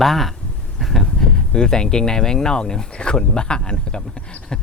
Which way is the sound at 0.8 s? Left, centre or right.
Centre.